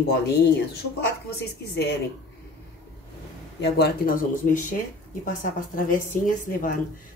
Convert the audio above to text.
Bolinhas, o chocolate que vocês quiserem. E agora que nós vamos mexer e passar para as travessinhas, levar.